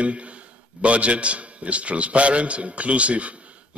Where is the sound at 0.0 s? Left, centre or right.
Right.